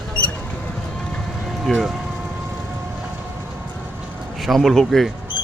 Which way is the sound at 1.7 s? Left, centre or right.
Centre.